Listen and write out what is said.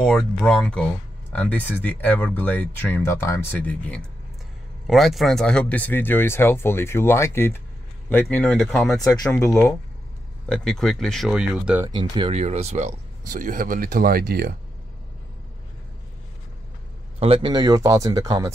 Ford Bronco, and this is the Everglade trim that I'm sitting in. Alright friends, I hope this video is helpful. If you like it, let me know in the comment section below. Let me quickly show you the interior as well, so you have a little idea. And let me know your thoughts in the comment